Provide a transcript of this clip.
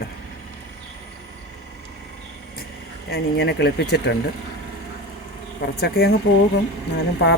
ഞാനിങ്ങനെ കിളിപ്പിച്ചിട്ടുണ്ട്. കുറച്ചൊക്കെ അങ്ങ് പോകും, എന്നാലും.